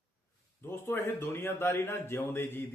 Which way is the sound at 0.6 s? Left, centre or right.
Left.